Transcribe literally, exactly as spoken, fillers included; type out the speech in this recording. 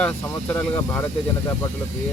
సంవత్సరాలుగా భారతీయ జనతా పార్టీలో క్రియ.